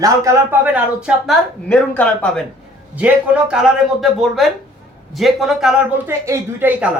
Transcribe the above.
লাল colour পাবেন আর হচ্ছে আপনার মেরুন কালার পাবেন। যে কোনো কালারের মধ্যে বলবেন, যে কোনো কালার বলতে এই দুইটাই কালার।